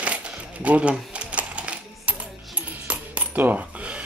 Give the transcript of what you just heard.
года. Так.